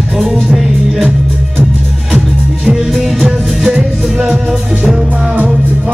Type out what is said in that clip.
Oh baby, you give me just a taste of love to build my hopes upon.